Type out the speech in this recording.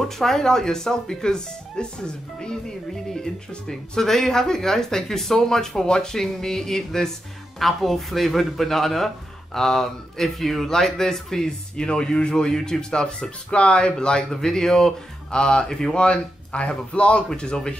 Try it out yourself because this is really, really interesting. So there you have it, guys. Thank you so much for watching me eat this apple flavored banana. If you like this, please, you know, usual YouTube stuff, subscribe, like the video. If you want, I have a vlog, which is over